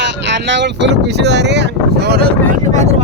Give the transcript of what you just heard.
ಅಣ್ಣಗಳು full ಖುಷಿ ಅದಾರಿ ನೋಡ್ರಿ.